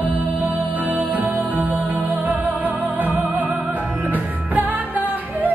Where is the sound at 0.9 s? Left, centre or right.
Right.